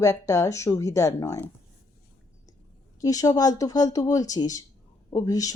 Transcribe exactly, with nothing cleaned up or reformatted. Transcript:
একটা সুবিধার নয়। কী সব আলতু ফালতু বলছিস? ও ভীষণ।